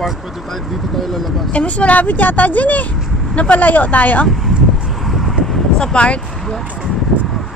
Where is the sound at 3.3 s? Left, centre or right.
Left.